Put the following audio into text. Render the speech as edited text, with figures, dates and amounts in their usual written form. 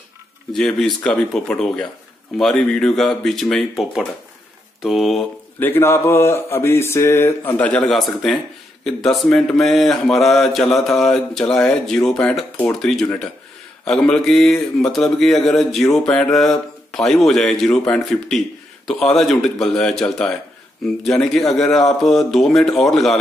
ये भी इसका भी पोपट हो गया, हमारी वीडियो का बीच में ही पोपट। तो लेकिन आप अभी इससे अंदाजा लगा सकते हैं कि 10 मिनट में हमारा चला है 0.43 यूनिट। अगर मतलब कि अगर 0.5 हो जाए, 0.50, तो आधा यूनिट चलता है। यानी कि अगर आप 2 मिनट और लगा